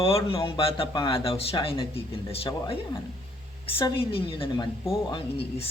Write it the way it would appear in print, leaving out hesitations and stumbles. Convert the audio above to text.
Noong bata pa nga daw siya ay nagtitinda siya. O ayan, sarili niyo na naman po ang iniisip.